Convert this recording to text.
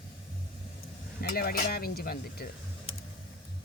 நல்ல வடிவாக அவிஞ்சு வந்துட்டு.